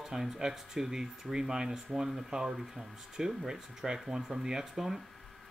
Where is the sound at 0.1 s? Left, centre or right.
Centre.